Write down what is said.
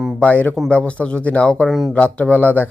বা এরকম ব্যবস্থা যদি নাও করেন, রাত্রেবেলা দেখা।